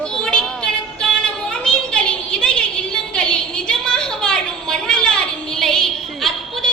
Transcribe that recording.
கோடிக்கணக்கான முஃமின்களின் இதய இல்லங்களில் நிஜமாக வாழும் மன்னலாரின் நிலை அற்புத.